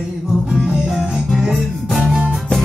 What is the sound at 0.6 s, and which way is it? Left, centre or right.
Music, centre.